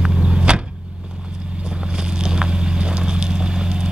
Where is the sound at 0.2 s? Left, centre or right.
Right.